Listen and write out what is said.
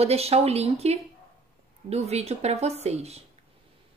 Vou deixar o link do vídeo para vocês.